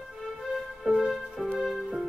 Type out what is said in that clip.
(no speech)